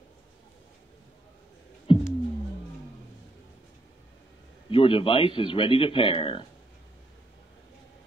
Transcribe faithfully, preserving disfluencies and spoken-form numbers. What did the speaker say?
Your device is ready to pair.